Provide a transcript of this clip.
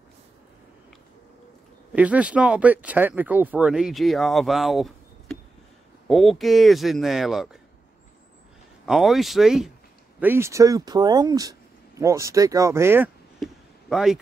Is this not a bit technical for an EGR valve? All gears in there, look. I see. These two prongs, what stick up here, they